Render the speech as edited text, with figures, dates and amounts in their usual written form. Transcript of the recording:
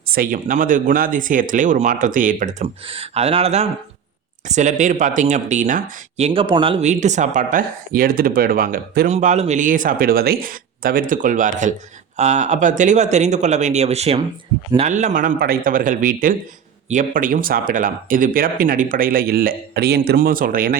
செய்யும். நமது குணாதிசயத்திலே ஒரு மாற்றத்தை ஏற்படுத்தும். அதனால தான் சில பேர் பார்த்தீங்க அப்படின்னா எங்கே போனாலும் வீட்டு சாப்பாட்டை எடுத்துகிட்டு போயிடுவாங்க. பெரும்பாலும் வெளியே சாப்பிடுவதை தவிர்த்து கொள்வார்கள். அப்போ தெளிவாக தெரிந்து கொள்ள வேண்டிய விஷயம், நல்ல மனம் படைத்தவர்கள் வீட்டில் எப்படியும் சாப்பிடலாம். இது பிறப்பின் அடிப்படையில் இல்லை. அடியேன் திரும்பவும் சொல்கிறேன். ஏன்னா